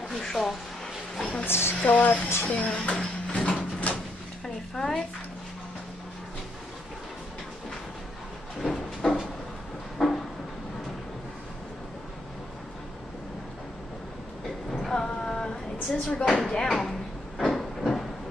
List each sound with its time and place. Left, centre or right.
0.1 s speech: centre
1.4 s speech: left
1.9 s speech: left
2.2 s speech: left
2.5 s speech: left
3.9 s a sound: left
4.7 s speech: centre
8.5 s a sound: centre
14.8 s a sound: centre